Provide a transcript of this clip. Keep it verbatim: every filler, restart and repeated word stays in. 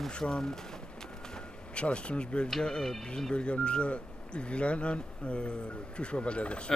Şu an çalıştığımız bölge bizim bölgemizde ilgilenen Tuşba Belediyesi.